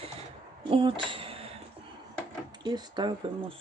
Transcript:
От. І ставимо.